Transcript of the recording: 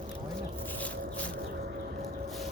হয় না।